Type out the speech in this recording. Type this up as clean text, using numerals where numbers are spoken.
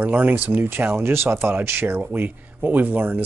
We're learning some new challenges, so I thought I'd share what we've learned.